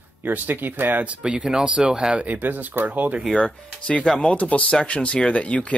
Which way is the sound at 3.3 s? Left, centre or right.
Left.